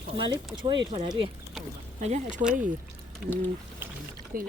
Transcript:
မလေးအချွဲတွေထွက်လာတွေ့။မကျအချွဲတွေ။อืม။